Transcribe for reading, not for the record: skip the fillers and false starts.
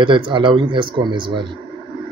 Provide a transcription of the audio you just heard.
It's allowing Eskom as well.